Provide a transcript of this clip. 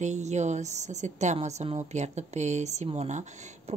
Să se teamă să nu o piardă pe Simona.